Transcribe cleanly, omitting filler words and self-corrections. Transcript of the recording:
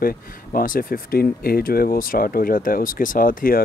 पे, वहाँ से 15A जो है वो स्टार्ट हो जाता है। उसके साथ ही।